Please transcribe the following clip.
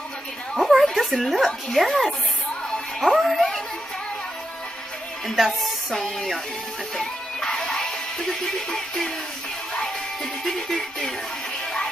Alright, that's a look, yes. Alright. And that's Songhyun, I think.